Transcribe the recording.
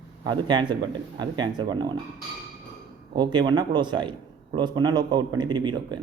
அது cancel button, அது cancel பண்ண வேணாம். ஓகே பண்ணால் க்ளோஸ் ஆகிடும். க்ளோஸ் பண்ணால் லாக் அவுட் பண்ணி திருப்பி லொக்.